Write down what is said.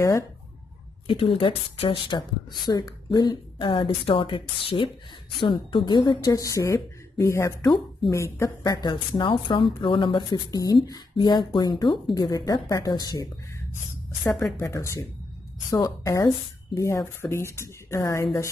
It will get stretched up, so it will distort its shape. So to give it a shape, we have to make the petals. Now from row number 15, we are going to give it a petal shape, separate petal shape. So as we have reached in the